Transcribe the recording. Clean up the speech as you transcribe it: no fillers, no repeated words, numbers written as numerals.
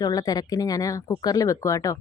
ഉള്ള തിരക്കിന് ഞാൻ കുക്കറിൽ വെക്കുക കേട്ടോ.